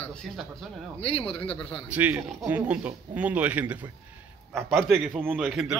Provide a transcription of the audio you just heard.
200 personas, ¿no? Mínimo 30 personas. Sí, un mundo de gente fue. Aparte de que fue un mundo de gente.